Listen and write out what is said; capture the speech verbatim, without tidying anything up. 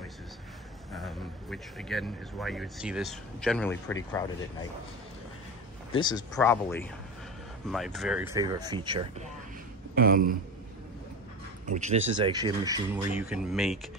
Choices, um, which again is why you would see this generally pretty crowded at night. This is probably my very favorite feature, um, which this is actually a machine where you can make.